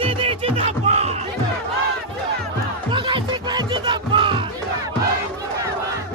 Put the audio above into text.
দিদি জিন্দাবাদ। জিন্দাবাদ।